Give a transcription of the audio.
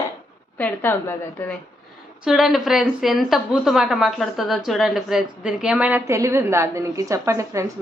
పెడతా ఉన్నది అటనే. చూడండి ఫ్రెండ్స్, ఎంత బూతు మాట మాట్లాడుతుందో చూడండి ఫ్రెండ్స్. దీనికి ఏమైనా తెలివి ఉందా దీనికి? చెప్పండి ఫ్రెండ్స్.